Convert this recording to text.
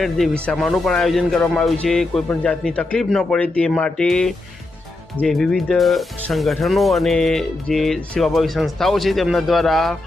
જે વિસામાનું પણ આયોજન કરવામાં આવ્યું છે. કોઈપણ જાતની તકલીફ ન પડે તે માટે જે વિવિધ સંગઠનો અને જે સેવાભાવી સંસ્થાઓ છે તેમના દ્વારા.